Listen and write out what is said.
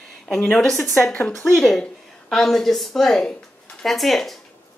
And you notice it said completed on the display. That's it.